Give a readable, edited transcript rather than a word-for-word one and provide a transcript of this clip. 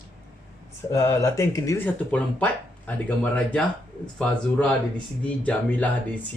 Latihan kendiri 1.4, ada gambar rajah Fazura ada di sini, Jamilah ada di sini.